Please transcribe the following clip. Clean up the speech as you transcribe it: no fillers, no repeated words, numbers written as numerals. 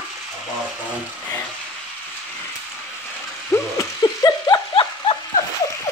I bought a phone.